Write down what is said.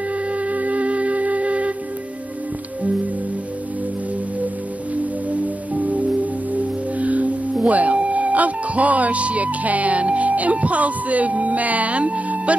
Well, of course you can, impulsive man. But